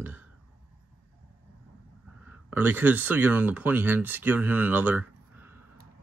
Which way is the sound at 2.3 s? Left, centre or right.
Centre.